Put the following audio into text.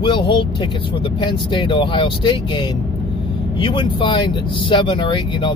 Will Holt tickets for the Penn State Ohio State game, you wouldn't find 7 or 8, you know,